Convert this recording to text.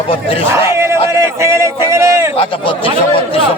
3200। আচ্ছা, 3200, 3200।